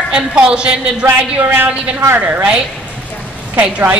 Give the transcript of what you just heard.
impulsion to drag you around even harder, right? Yeah. Okay, draw